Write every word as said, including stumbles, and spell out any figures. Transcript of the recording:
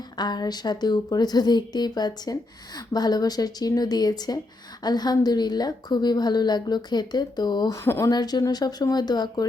আর সাথে উপরে তো দেখতেই পাচ্ছেন ভালোবাসার চিহ্ন দিয়েছে। আলহামদুলিল্লাহ, খুবই ভালো লাগলো খেতে। তো ওনার জন্য সবসময় দোয়া করি।